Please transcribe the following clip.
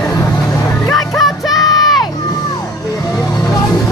Go Country!